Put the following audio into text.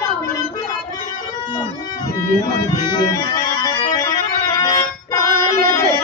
దేవి.